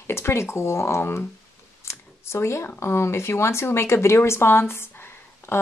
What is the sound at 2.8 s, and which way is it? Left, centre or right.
Speech, left.